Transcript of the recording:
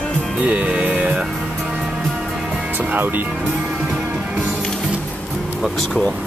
Yeah. Some Audi. Looks cool.